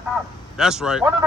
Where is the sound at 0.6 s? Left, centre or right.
Centre.